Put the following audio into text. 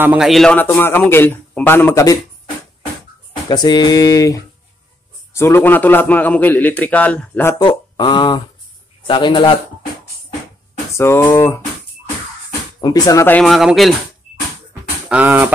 Mga ilaw na to mga kamungkil, kung paano magkabit. Kasi sulo ko na to lahat mga kamungkil, electrical, lahat po. Sa akin na lahat. So, umpisa na tayo mga kamungkil.